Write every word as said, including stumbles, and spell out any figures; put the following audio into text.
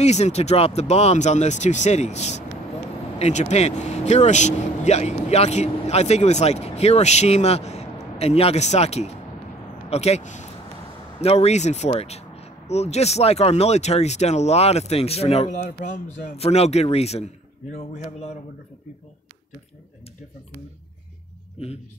Reason to drop the bombs on those two cities in Japan. Hirosh, Yaki, I think it was like Hiroshima and Nagasaki. Okay? No reason for it. Well, just like our military's done a lot of things for no a lot of problems. Um, for no good reason. You know, we have a lot of wonderful people, different and different food. Mm-hmm.